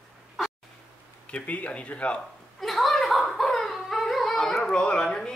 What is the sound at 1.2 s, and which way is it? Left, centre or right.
Speech, left.